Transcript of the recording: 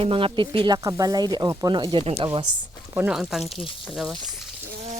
May mga pipila ka balay oh, puno jud ang gawas. Puno ang tangki sa gawas.